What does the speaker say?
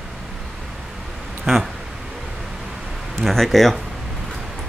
Ha. Thấy kỹ không?